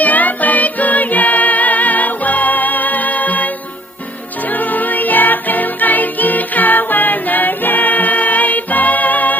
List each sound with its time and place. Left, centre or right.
0.0 s music: left
4.6 s music: left